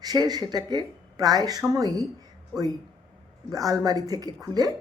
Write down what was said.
সে সেটাকে প্রায় সময়ই ওই আলমারি থেকে খুলে।